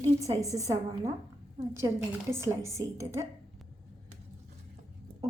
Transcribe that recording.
Size സവാള ചെറുതായിട്ട് slice ചെയ്തത്.